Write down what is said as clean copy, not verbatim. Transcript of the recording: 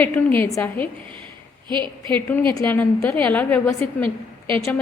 फेटून घ्यायचं आहे. हे फेटून घेतल्यानंतर याला व्यवस्थित याच्यामध्ये.